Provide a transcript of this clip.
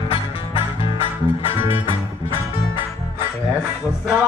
Esos trabajos.